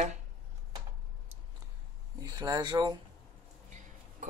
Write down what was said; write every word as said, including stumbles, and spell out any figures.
Niech leżą.